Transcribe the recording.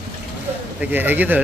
여기 애기들.